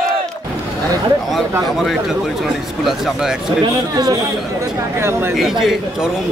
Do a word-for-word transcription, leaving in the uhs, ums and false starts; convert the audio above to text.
আমার আমার একটা পরিচালনা স্কুল আছে, আমরা একচল্লিশ বছর ধরে পরিচালনা করছি। এই যে চরম।